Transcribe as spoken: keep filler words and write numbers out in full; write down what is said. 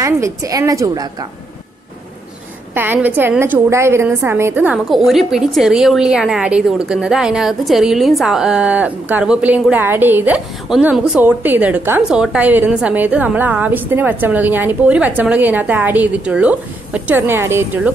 Pan വെച്ച് എണ്ണ ചൂടാക്കാം. Pan വെച്ച് എണ്ണ ചൂടായി വരുന്ന സമയത്ത് നമുക്ക് ഒരു പിടി ചെറിയ ഉള്ളിയാണ് ആഡ് ചെയ്ത് കൊടുക്കുന്നത്. അതിനകത്ത് ചെറിയ ഉള്ളിയും കറുവേപ്പിലയും കൂടെ ആഡ് ചെയ്ത് ഒന്ന് നമുക്ക് സോട്ട് ചെയ്തെടുക്കാം. സോട്ടായി വരുന്ന സമയത്ത് നമ്മൾ ആവശ്യത്തിന് പച്ചമുളക്, ഞാനിപ്പോൾ ഒരു പച്ചമുളക് ഇതിനകത്ത് ആഡ് ചെയ്തിട്ടുള്ളൂ, ഒറ്റ ഒരെണ്ണേ ആഡ് ചെയ്തിട്ടുള്ളൂ.